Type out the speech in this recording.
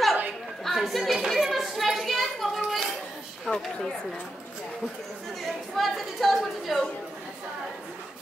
Cynthia, can you have a stretch again while we're waiting? Oh, please no. Come on, Cynthia, tell us what to do.